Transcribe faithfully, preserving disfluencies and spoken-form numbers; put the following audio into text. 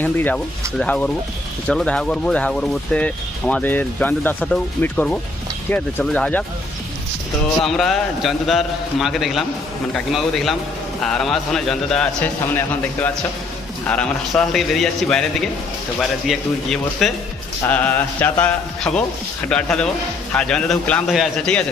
এখান থেকে যাবো, তো দেখা করবো। তো চলো দেখা করবো, দেখা করবো বলতে আমাদের জয়ন্ত দার সাথেও মিট করবো, ঠিক আছে? চলো যাওয়া যাক। তো আমরা জয়ন্তদার মাকে দেখলাম, মানে কাকিমাকেও দেখলাম, আর আমার সামনে জয়ন্তদা আছে সামনে এখন দেখতে পাচ্ছ। আর আমরা হাসপাতাল থেকে বেরিয়ে যাচ্ছি বাইরের দিকে। তো বাইরের দিকে একটু গিয়ে বসতে চাটা খাবো, একটু আড্ডা দেবো। আর জয়ন্তদা খুব ক্লান্ত হয়ে আছে, ঠিক আছে।